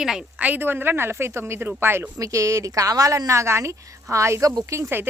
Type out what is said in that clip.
549 రూపాయలు. మీకు ఏది కావాలన్నా కానీ హాయిగా బుకింగ్స్ అయితే.